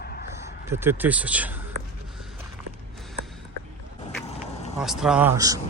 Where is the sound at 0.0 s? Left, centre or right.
Left.